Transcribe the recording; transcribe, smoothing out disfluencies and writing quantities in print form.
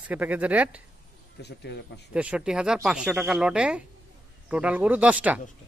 আজকে প্যাকেজের রেট 63,500 টাকা লটে, টোটাল গরু 10টা।